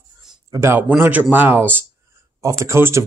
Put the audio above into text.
about 100 miles off the coast of